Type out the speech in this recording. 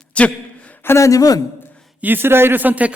즉 하나님은 이스라엘을 선택.